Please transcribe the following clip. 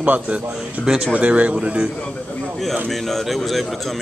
About the bench and what they were able to do. Yeah, I mean, they was able to come